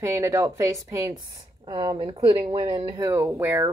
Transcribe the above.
Paint, adult face paints, including women who wear